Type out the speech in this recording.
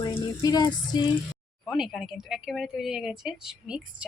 করে নিয়ে ফিরে আসছি। এখন এখানে কিন্তু একেবারে তৈরি হয়ে গেছে মিক্স।